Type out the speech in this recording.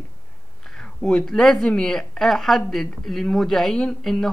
ولازم يحدد للمودعين ان.